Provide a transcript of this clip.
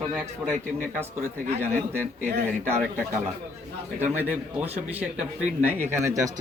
Export item নিয়ে কাজ করে থাকি জানেন। দেন এই দেখেন, এটা আরেকটা কালার। এটার মধ্যে অবশ্য বেশি একটা প্রিন্ট নাই, এখানে জাস্ট।